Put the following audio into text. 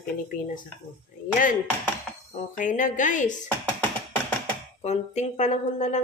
Pilipinas ako. Ayan. Okay na, guys. Konting panahon na lang.